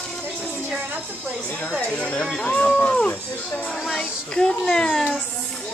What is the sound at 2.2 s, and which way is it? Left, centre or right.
Speech, centre.